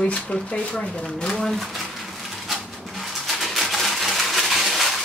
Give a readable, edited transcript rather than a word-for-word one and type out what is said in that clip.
Greaseproof paper and get a new one.